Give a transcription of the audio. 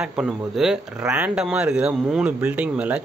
Attack பண்ணும்போது ரேண்டமாக இருக்கிற 3 பில்டிங் மேலே.